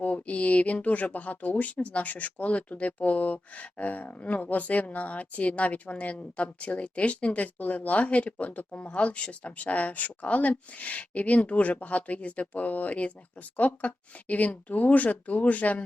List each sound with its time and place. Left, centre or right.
0.0 s speech: left